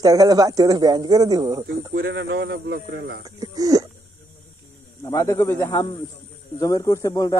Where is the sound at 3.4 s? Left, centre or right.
Centre.